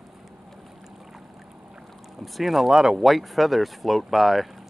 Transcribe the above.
I'm seeing a lot of white feathers float by.